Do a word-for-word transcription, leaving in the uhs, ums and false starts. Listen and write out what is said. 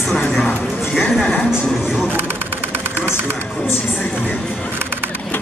ストランでは気軽なランチの利用も。詳しくは公式サイトで。